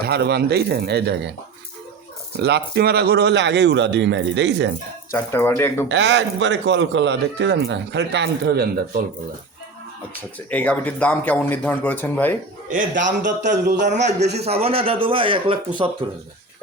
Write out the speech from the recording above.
ধার বান দেখছেন, এই দেখেন লাত্তি মারা গরু হলে আগেই উড়া দিবি মারি, দেখছেন? চারটা বাড়ি একদম একবারে কলকলা, দেখতে পান না, খালি টানতে হবে আন্দার কলকলা। আচ্ছা আচ্ছা, এই গাভিটির দাম কেমন নির্ধারণ করেছেন ভাই? এ দাম দরটা রোজার মাস বেশি চাবো না দাদু ভাই, 1,75,000।